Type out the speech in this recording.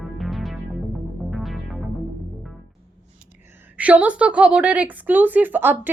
সমস্ত খবরের exclusive update.